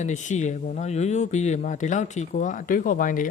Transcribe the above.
တွေရှိတယ်ပေါ့နော်ရိုးရိုးဘီးတွေမှာဒီလောက်ထိကိုကအတွေးခေါ်ပိုင်းတွေ။